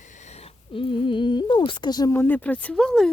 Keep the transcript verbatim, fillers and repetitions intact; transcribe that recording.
Ну, скажімо, не працювала.